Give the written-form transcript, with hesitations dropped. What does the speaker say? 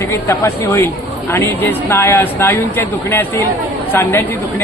सगळी तपासणी होईल आणि जे स्नायूंचे दुखणे असतील, सांध्यांची दुखणे.